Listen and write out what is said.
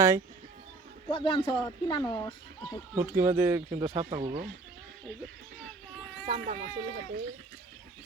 কবে আনছ? কিনা নস? হুটকি মাঝে কিন্তু সাত না করবো। চান্দা মাছ হলে।